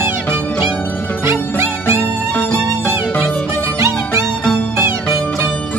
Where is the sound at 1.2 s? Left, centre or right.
Right.